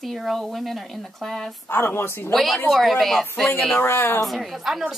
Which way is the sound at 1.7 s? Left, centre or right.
Left.